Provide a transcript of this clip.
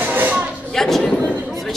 Я Джин.